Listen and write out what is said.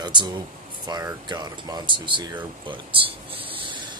Fire God of Monsters here, but.